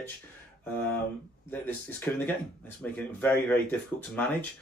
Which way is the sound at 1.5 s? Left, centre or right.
Centre.